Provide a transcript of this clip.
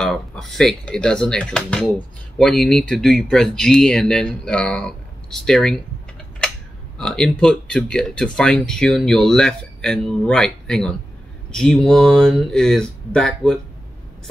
fake. It doesn't actually move. What you need to do, you press G and then steering input to fine tune your left and right. Hang on. G1 is backward.